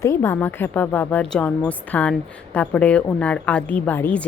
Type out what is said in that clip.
বামাখ্যাপা বাবার জন্মস্থান, তারপরে ওনার আদি বাড়ি।